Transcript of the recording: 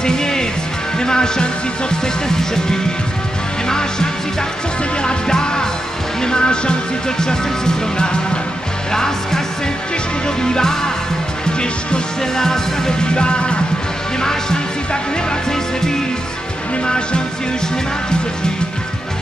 Nic, nemá šanci, co chceš neslyšet víc. Nemá šanci, tak co se dělat dá? Nemá šanci, to časem se srovná. Láska se těžko dobývá, těžko se láska dobývá. Nemá šanci, tak nevracej se víc. Nemá šanci, už nemá ti co říct.